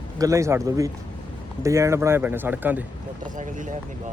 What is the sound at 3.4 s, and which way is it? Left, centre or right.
Speech, right.